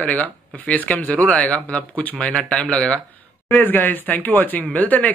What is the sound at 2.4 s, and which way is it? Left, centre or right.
Speech, centre.